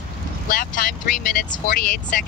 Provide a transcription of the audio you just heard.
Lap time 3 minutes 48 seconds.